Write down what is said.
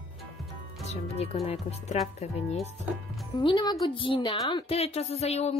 Trzeba będzie go na jakąś trawkę wynieść. Minęła godzina. Tyle czasu zajęło mi.